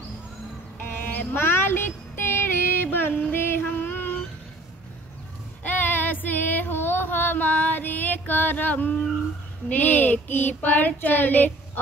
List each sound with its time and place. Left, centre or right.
1.1 s child singing: left
3.2 s music: left
3.8 s a sound: left
5.6 s music: left
9.7 s child singing: left